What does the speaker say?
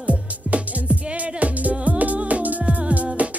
And scared of no love.